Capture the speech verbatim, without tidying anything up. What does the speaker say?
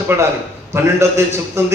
పడాలి. పన్నెండో అధ్యాయం చెప్తుంది.